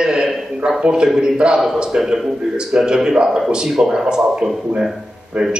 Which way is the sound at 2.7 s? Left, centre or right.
Centre.